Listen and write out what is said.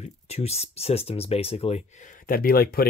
Two systems, basically. That'd be like putting